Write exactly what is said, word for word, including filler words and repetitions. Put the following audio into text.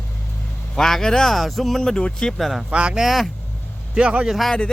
ฝากเลยเด้อซุ่มมันมาดูคลิปน่ะนะฝากแน่ เที่ยวเขาจะถ่ายได้.